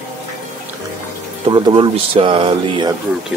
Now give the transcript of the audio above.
Teman-teman bisa lihat mungkin.